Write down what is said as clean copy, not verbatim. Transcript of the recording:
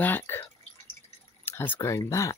Back has grown back.